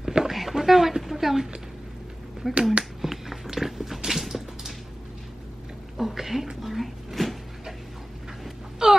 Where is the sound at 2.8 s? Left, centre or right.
Centre.